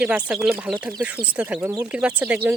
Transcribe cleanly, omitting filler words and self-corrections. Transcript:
বাচ্চাগুলো ভালো থাকবে, সুস্থ থাকবে। মুরগির বাচ্চা দেখবেন।